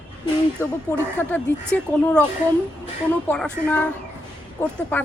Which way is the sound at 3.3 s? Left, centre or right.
Centre.